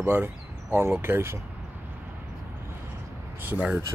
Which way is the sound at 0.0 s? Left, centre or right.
Right.